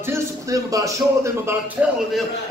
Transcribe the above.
Disciplining them, by showing them, and by telling them.